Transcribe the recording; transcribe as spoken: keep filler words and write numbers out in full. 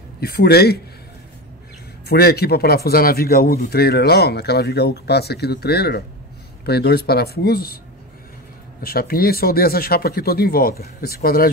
E furei. Furei aqui para parafusar na viga U do trailer lá, ó, naquela viga U que passa aqui do trailer, ó. Põe dois parafusos, a chapinha, e soldei essa chapa aqui toda em volta. Esse quadradinho.